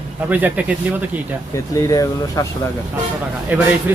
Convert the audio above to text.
তারপরে এই যে একটা কেতলি মতো কি এটা? কেতলি এগুলো 700 টাকা। 700 টাকা। এবারে এই ফ্রিজ।